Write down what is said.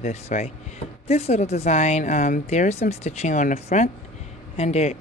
This way. This little design, there is some stitching on the front and there